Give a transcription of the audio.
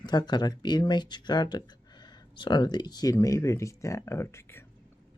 Takarak bir ilmek çıkardık. Sonra da iki ilmeği birlikte ördük.